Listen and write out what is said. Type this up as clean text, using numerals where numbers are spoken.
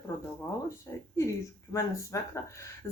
Продавалося і ріжуть. У мене свекра.